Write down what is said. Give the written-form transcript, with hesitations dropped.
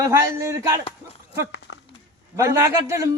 ভাই, ভাই, না কাটলে।